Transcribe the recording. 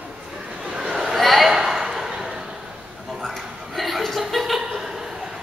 Hello? I'm not that kind of I just.